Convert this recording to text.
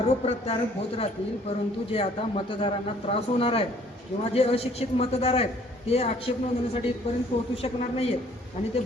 आरोप प्रत्यारोप होत राहतील, परंतु जे आता मतदारांना त्रास होणार आहे किंवा जे अशिक्षित मतदार आहेत ते आक्षेप नोंदवण्यासाठी इथपर्यंत पोहोचू शकणार नाही आहेत आणि ते.